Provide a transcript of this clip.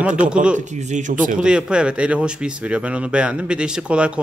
Ama Kapaktaki yüzeyi çok sevdim. dokulu Yapı, evet, ele hoş bir his veriyor. Ben onu beğendim. Bir de işte kolay.